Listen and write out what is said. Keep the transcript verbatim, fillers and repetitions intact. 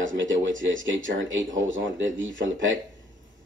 Make their way to the escape turn. Eight holds on to that lead from the pack.